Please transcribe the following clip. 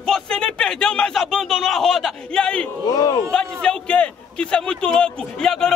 Você nem perdeu, mas abandonou a roda. E aí? Vai dizer o quê? Que isso é muito louco. E agora